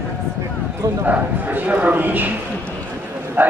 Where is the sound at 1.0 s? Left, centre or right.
Right.